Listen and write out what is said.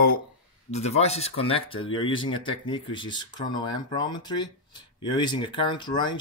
The device is connected. We are using a technique which is chronoamperometry. We are using a current range